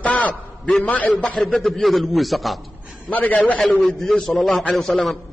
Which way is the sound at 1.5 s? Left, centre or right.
Centre.